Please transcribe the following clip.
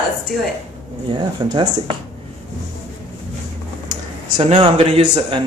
Let's do it. Yeah, fantastic. So now I'm going to use an